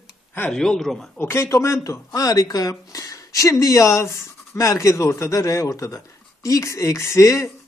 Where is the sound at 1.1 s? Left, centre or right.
Left.